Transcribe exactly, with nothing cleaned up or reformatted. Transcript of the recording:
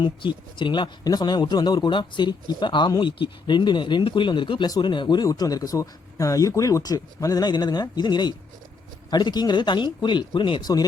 முக்கி. சரிங்களா? என்ன சொன்னேன்? ஒற்று வந்தா ஒரு கூட. சரி, இப்போ ஆ மு இக்கி ரெண்டு ரெண்டு குறில் வந்திருக்கு, ப்ளஸ் ஒரு ஒரு ஒற்று வந்திருக்கு. ஸோ இரு குறில் ஒற்று வந்ததுன்னா இது என்னதுங்க? இது நிரை. அடுத்து கீங்கிறது தனி குறில், ஒரு நேர். ஸோ நிறை.